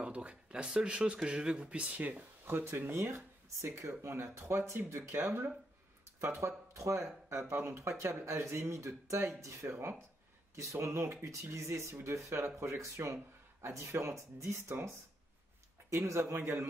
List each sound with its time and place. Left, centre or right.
0.0 s speech: right
2.4 s speech: right
6.2 s speech: right
9.4 s speech: right
11.5 s speech: right
12.8 s speech: right
15.9 s speech: right